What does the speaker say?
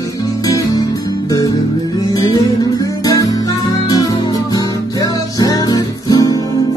Just having fun.